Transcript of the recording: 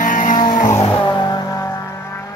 (no speech)